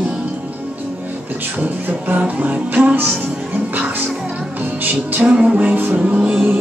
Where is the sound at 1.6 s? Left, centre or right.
Right.